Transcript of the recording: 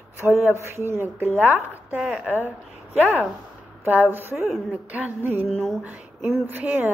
Voller viele gelacht, ja, war schön, kann ich nur empfehlen.